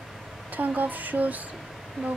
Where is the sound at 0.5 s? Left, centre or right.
Right.